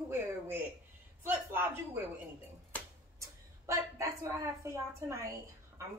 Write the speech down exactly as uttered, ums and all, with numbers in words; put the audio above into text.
Wear it with flip-flops. You can wear it with anything. But that's what I have for y'all tonight. I'm